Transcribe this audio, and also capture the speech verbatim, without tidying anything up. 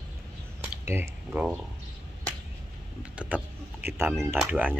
Oke, go tetap kita minta doanya.